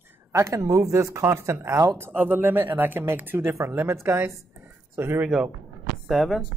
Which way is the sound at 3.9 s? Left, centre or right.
Right.